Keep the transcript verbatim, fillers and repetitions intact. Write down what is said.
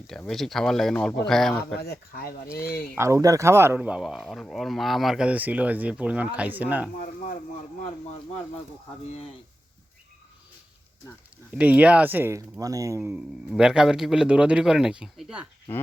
এটা বেশি খাবার লাগে না, অল্প খায় আমার পেট। বাবা যে খায় বারে। আর ওটার খাবার ওর বাবা, ওর ওর মা আমার কাছে ছিল, যে পরিমাণ খাইছে না। মার মার মার মার মার মার মার গো খাবি না না। এটা ইয়া আছে, মানে বেরকা বেরকি করলে দৌড়াদৌড়ি করে নাকি? এটা।